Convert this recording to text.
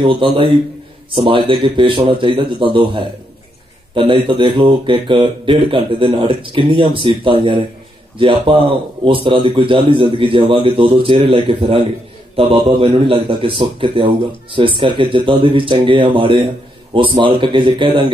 اوداں دا ہی سماج دے اگے پیش ہونا چاہیدا جداں دا اوہ ہے۔ تاں نہیں تاں دیکھ لو کہ اک 1.5 گھنٹے دے ناٹک چ کنیاں مصیبتاں آئیاں نیں۔ جے آپاں اس طرح دی کوئی جعلی زندگی جیواں گے، دو دو چہرے لے کے پھراں گے، تاں بابا مینوں نہیں لگدا کہ سکھ کتے آؤ گا۔ سو اس کر کے جداں دے وی چنگے آ، ماڑے آ، اس مالک اگے جے کہہ داں گے۔